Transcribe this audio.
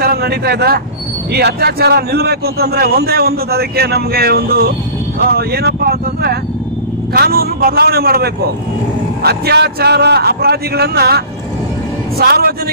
ನಡೀತಾ ಇದೆ. ಈ ಅತ್ಯಾಚಾರ ನಿಲ್ಬೇಕು ಅಂತಂದ್ರೆ ಒಂದೇ ಒಂದು ಅದಕ್ಕೆ ನಮ್ಗೆ ಒಂದು ಏನಪ್ಪಾ ಅಂತಂದ್ರೆ ಕಾನೂನು ಬದಲಾವಣೆ ಮಾಡಬೇಕು. ಅತ್ಯಾಚಾರ ಅಪರಾಧಿಗಳನ್ನ ಸಾರ್ವಜನಿಕ.